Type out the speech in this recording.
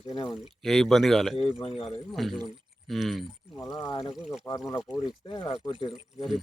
మంచిగానే ఉంది. ఏ ఇబ్బంది కాలే. ఏ ఇబ్బంది కాలేదు, మంచిగా ఉంది. మళ్ళీ ఆయనకు ఇక ఫార్ములా 4 ఇస్తే కొట్టారు.